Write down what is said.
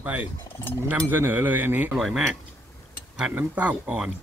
ไปนำเสนอเลยอันนี้อร่อยมาก ผัดน้ำเต้าอ่อน